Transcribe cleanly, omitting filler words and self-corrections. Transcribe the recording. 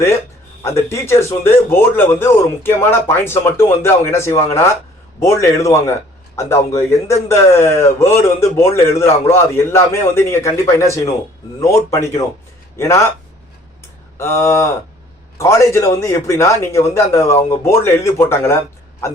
அந்த டீச்சர்ஸ் வந்து போர்டில் வந்து ஒரு முக்கியமான பாயிண்ட்ஸை மட்டும் வந்து அவங்க என்ன செய்வாங்கன்னா போர்டில் எழுதுவாங்க. அந்த அவங்க எந்தெந்த வேர்டு வந்து போர்டில் எழுதுறாங்களோ அது எல்லாமே வந்து நீங்கள் கண்டிப்பாக என்ன செய்யணும், நோட் பண்ணிக்கணும். ஏன்னா காலேஜில் வந்து எப்படின்னா நீங்கள் வந்து அந்த அவங்க போர்டில் எழுதி போட்டாங்களே அந்த